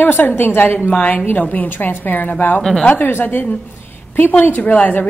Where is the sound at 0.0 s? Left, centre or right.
Left.